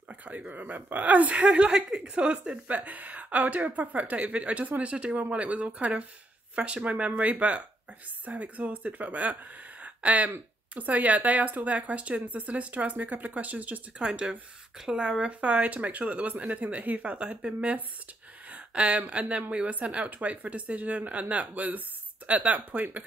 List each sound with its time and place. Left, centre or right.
0.1 s a woman's voice: right
13.9 s a woman's voice: centre